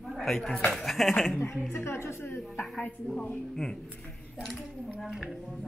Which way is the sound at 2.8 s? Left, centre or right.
Left.